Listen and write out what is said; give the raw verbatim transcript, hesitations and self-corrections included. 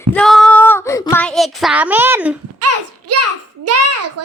No, my examen. Yes, yes, yeah.